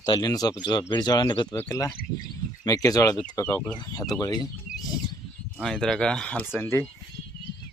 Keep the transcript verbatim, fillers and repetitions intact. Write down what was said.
ಅಲ್ಲಿನ ಸ್ವಲ್ಪ ಜೋ ಬಿಳಿ ಜೋಳನೇ ಬಿತ್ತಬೇಕಿಲ್ಲ, ಮೆಕ್ಕೆಜೋಳ ಬಿತ್ತಬೇಕು ಅವಕ್ಕೆ ಎತ್ತುಗಳಿಗೆ. ಇದ್ರಾಗ ಅಲಸಂದಿ.